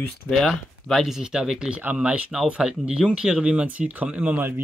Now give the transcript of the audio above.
Wäre, weil die sich da wirklich am meisten aufhalten. Die Jungtiere, wie man sieht, kommen immer mal wieder.